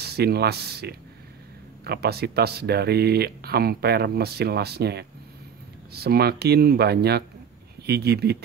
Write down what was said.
Mesin las ya. Kapasitas dari ampere mesin lasnya ya. Semakin banyak IGBT.